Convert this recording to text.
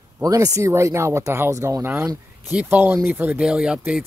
We're going to see right now what the hell's going on. Keep following me for the daily updates.